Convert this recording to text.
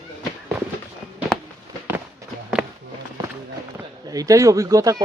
এইটাই অভিজ্ঞতা।